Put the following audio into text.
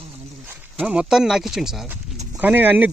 మొత్తాన్ని నాకు ఇచ్చిండు సార్. కానీ అన్ని.